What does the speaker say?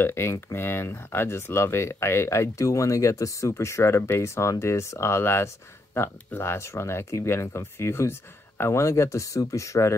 The ink, man, I just love it. I do want to get the Super Shredder base on this. Not last run, I keep getting confused. I want to get the Super Shredder.